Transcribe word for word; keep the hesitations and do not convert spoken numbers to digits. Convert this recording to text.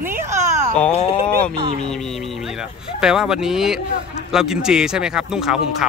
นี่ค่ะ อ๋อ มีมีมีมีมีแล้ว แปลว่าวันนี้เรากินเจใช่ไหมครับ นุ่งขาวห่มขาว。